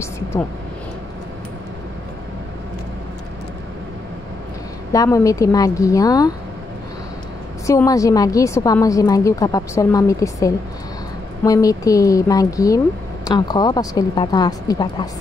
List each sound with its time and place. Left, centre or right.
4.9 s speech: centre
7.6 s speech: centre